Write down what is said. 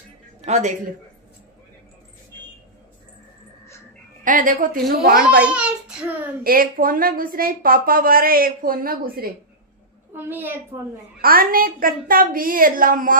आ देख लो, ए देखो तीनों भाण भाई एक फोन में घुस रहे, पापा बारे एक फोन में घुस रहे। मम्मी एक फोन में। आने कत्ता भी एला।